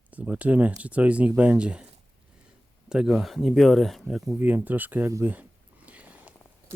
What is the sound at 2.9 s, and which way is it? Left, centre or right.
Speech, centre.